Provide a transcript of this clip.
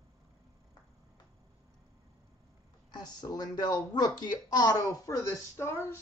Esa Lindell rookie auto for the Stars.